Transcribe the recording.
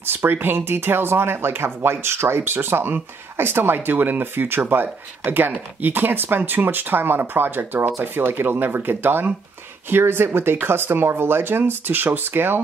Spray paint details on it, like have white stripes or something. I still might do it in the future, but again, you can't spend too much time on a project or else I feel like it'll never get done. Here is it with a custom Marvel Legends to show scale.